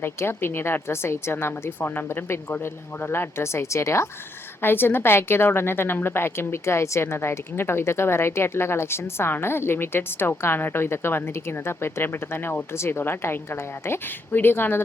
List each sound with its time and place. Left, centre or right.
0.0 s a woman's voice: left